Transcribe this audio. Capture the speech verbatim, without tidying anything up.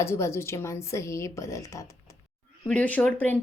आजूबाजूचे माणसं हे बदलतात. व्हिडिओ शेवटपर्यंत.